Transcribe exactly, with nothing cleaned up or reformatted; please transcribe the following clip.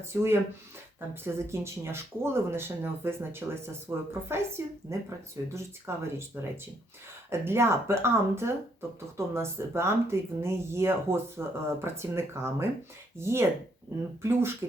Працює там після закінчення школи, вони ще не визначилися свою професію, не працює. Дуже цікава річ, до речі. Для Beamte, тобто хто в нас Beamte, вони є госпрацівниками, є м, плюшки.